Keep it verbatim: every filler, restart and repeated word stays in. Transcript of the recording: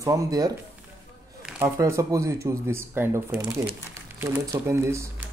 From there, after suppose you choose this kind of frame, okay, so let's open this.